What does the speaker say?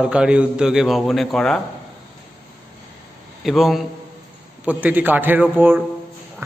সরকারি উদ্যোগে ভবনে করা এবং প্রত্যেকটি কাঠের ওপর।